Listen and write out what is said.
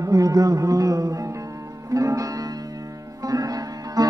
Bir daha.